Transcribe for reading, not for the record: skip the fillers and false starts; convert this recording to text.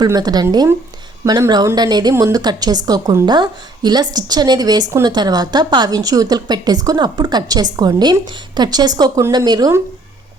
Method అండి. మనం round అనేది ముందు కట్ చేసుకోకుండా ఇలా స్టిచ్ అనేది వేసుకున్న తర్వాత పావించి యువతలకు పెట్టేసుకొని అప్పుడు కట్ చేసుకోండి. కట్ చేసుకోకుండా మీరు